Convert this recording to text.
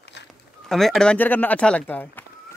हमें एडवेंचर करना अच्छा लगता है।